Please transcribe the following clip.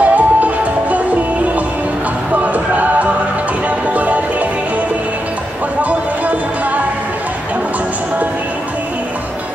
De mí, por favor, enamórate de mí. Por favor, déjame amar, dame un chance, mami, please.